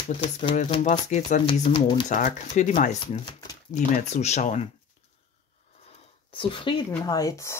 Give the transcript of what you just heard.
Bitte Spirit, um was geht's an diesem Montag? Für die meisten, die mir zuschauen. Zufriedenheit.